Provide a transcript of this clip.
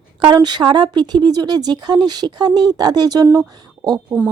কারণ সারা পৃথিবী জুড়ে যেখানে সেখানেই তাদের জন্য অপমান।